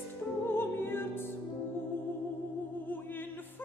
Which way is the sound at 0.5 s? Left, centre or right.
Left.